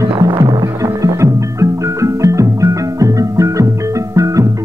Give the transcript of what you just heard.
(no speech)